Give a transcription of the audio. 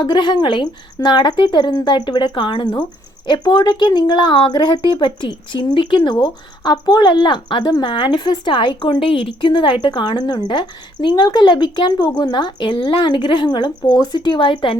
ആഗ്രഹങ്ങളെയും നടത്തി തരുന്നതായിട്ട് ഇവിടെ കാണുന്നു. എപ്പോഴൊക്കെ നിങ്ങൾ ആ ആഗ്രഹത്തെ പറ്റി ചിന്തിക്കുന്നുവോ അപ്പോഴെല്ലാം അത് മാനിഫെസ്റ്റ് ആയിക്കൊണ്ടേ ഇരിക്കുന്നതായിട്ട് കാണുന്നുണ്ട്. നിങ്ങൾക്ക് ലഭിക്കാൻ പോകുന്ന എല്ലാ അനുഗ്രഹങ്ങളും പോസിറ്റീവായി തന്നെ.